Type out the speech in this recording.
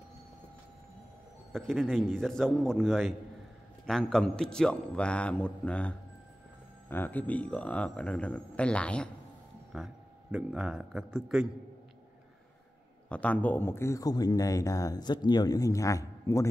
Các cái hình thì rất giống một người đang cầm tích trượng và một cái bị gọi là tay lái đựng các thứ kinh. Và toàn bộ một cái khung hình này là rất nhiều những hình hài muôn.